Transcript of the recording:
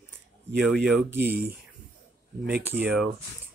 Yoyogi, Mikio.